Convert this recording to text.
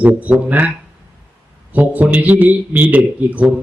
6 คนนะ 6 คนในที่นี้มีเด็กกี่คน?